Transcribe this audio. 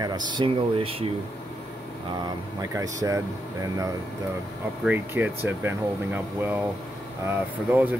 Had a single issue, like I said, and the upgrade kits have been holding up well. For those of